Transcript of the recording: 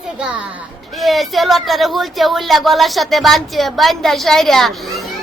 এ সেলোয়ারটারে হুলছে, হুললা গলার সাথে বানছে, বান্দা সাইরা।